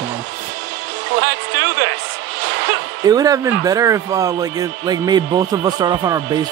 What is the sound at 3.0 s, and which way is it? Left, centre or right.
Speech, centre.